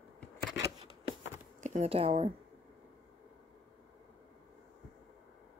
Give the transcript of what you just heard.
And the Tower.